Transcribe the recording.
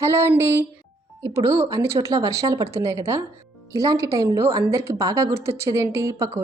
Hello అండి. ఇప్పుడు అన్ని చోట్ల వర్షాలు పడుతున్నాయి కదా! ఇలాంటి టైంలో అందరికీ బాగా గుర్తొచ్చేదేంటి? పకోడీ.